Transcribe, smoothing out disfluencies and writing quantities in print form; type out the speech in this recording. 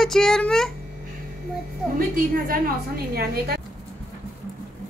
Chair में। Mummy 3999 का।